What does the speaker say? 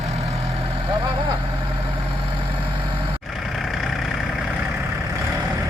พอพอพอ